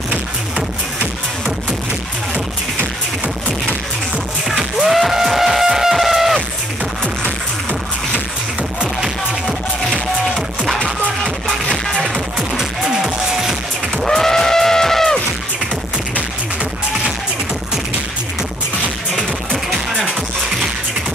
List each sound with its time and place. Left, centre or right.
4.7 s a sound: centre
11.2 s music: centre
12.4 s music: centre
14.0 s music: centre